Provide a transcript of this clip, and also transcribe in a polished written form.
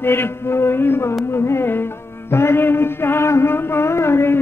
सिर्फ इमाम है करीम शाह हमारे।